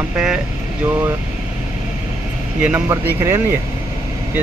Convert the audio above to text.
पे जो ये नंबर दिख रहे हैं ना, ये।